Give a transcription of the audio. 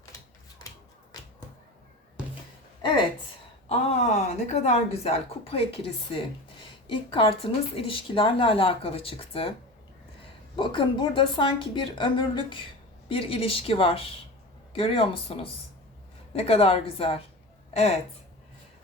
Evet. Aa, ne kadar güzel. Kupa ikilisi. İlk kartınız ilişkilerle alakalı çıktı. Bakın burada sanki bir ömürlük bir ilişki var. Görüyor musunuz? Ne kadar güzel. Evet.